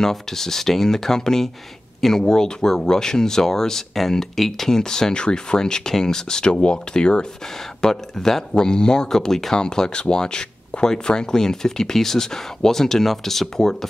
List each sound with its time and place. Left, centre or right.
0.0 s speech: centre; by 7.2 s left
7.9 s speech: centre
8.5 s speech: left
9.6 s speech: left
10.7 s speech: left
11.1 s speech: left